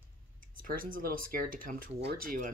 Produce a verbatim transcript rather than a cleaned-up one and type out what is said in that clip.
This person's a little scared to come towards you.